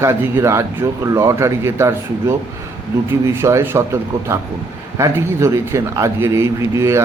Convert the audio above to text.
একাধিক রাজযোগ, লটারি জেতার সুযোগ, দুটি বিষয়ে সতর্ক থাকুন। হ্যাঁ, ঠিকই ধরেছেন। আজকের এই ভিডিওয়ে।